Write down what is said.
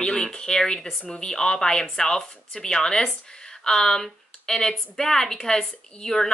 Really carried this movie all by himself, to be honest. And it's bad because you're